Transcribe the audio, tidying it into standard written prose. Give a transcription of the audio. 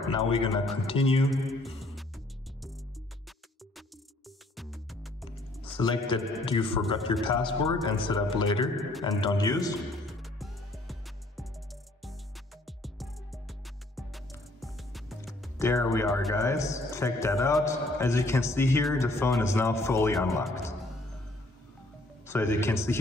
Now we're gonna continue. Select that you forgot your password and set up later and don't use. There we are, guys. Check that out. As you can see here, the phone is now fully unlocked. So as you can see